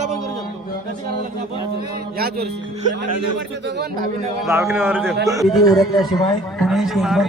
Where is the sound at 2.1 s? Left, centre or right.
Right.